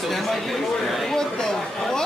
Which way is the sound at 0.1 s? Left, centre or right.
Centre.